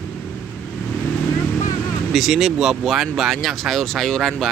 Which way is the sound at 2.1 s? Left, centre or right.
Centre.